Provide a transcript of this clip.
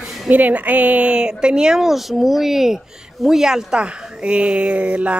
Miren, teníamos muy, muy alta la